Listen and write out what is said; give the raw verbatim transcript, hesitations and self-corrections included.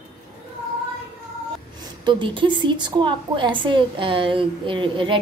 तो देखिए सीड्स को आपको ऐसे रेड।